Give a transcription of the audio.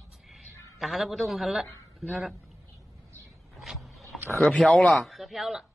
打的不动弹了，你瞅瞅，河漂了，河漂了。